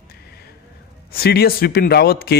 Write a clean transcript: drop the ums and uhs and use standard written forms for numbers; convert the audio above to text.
CDS Vipin Rawat के।